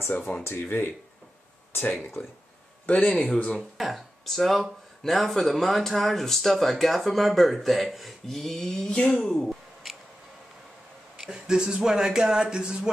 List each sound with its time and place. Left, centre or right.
0.4 s speech: left
0.7 s speech: left
2.2 s speech: left
3.7 s speech: centre
9.2 s a sound: centre
11.1 s speech: centre